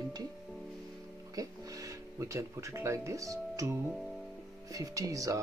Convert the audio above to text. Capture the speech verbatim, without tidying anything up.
Okay, we can put it like this: two fifties are.